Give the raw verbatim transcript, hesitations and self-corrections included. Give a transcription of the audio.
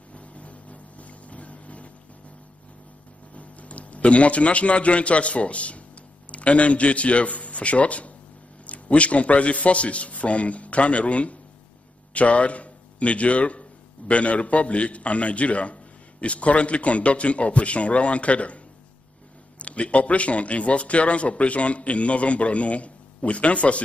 The Multinational Joint Task Force, N M J T F for short, which comprises forces from Cameroon, Chad, Niger, Benin Republic, and Nigeria, is currently conducting Operation Rawan Keda. The operation involves clearance operation in northern Borno with emphasis